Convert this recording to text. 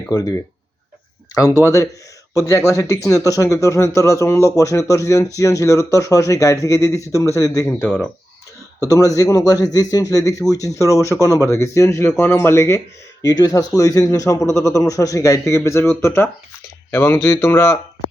করে দিবে। এবং তোমাদের প্রতিটা ক্লাসে টিক চিহ্ন উত্তর, সংক্ষিপ্ত প্রশ্নের উত্তর, রচনামূলক প্রশ্নের উত্তর, সৃজনশীলের উত্তর সরাসরি গাইড থেকে দিয়ে দিচ্ছি, তোমরা চাইলে দেখে নিতে পারো। তো তোমরা যে কোনো ক্লাসে যে সৃজনশীলে দেখছি ওই সৃজনশীলের অবশ্যই ক নম্বর থাকে, সৃজনশীলের ক নম্বর লিখে ইউটিউবে সার্চ করলে ওই সৃজনশীলের সম্পূর্ণ উত্তরটা তোমরা সরাসরি গাইড থেকে পেয়ে যাবে উত্তরটা। এবং যদি তোমরা